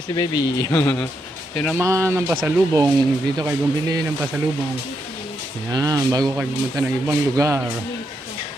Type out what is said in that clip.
Si baby. Ito naman ang pasalubong. Dito kayo bumili ng pasalubong. Yan, bago kayo pumunta ng ibang lugar.